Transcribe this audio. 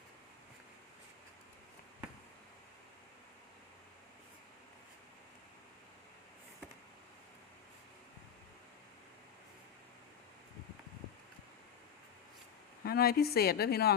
ฮานอยพิเศษเด้อพี่น้อง